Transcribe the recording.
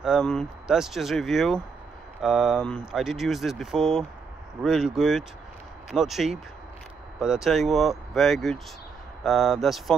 That's just review. I did use this before, really good, not cheap, but I tell you what, very good. That's